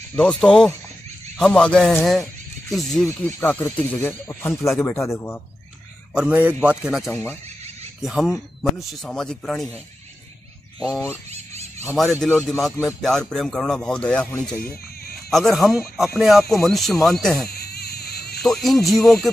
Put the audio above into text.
दोस्तों, हम आ गए हैं इस जीव की प्राकृतिक जगह और फन फैला के बैठा देखो आप। और मैं एक बात कहना चाहूँगा कि हम मनुष्य सामाजिक प्राणी हैं और हमारे दिल और दिमाग में प्यार, प्रेम, करुणा, भाव, दया होनी चाहिए। अगर हम अपने आप को मनुष्य मानते हैं तो इन जीवों के।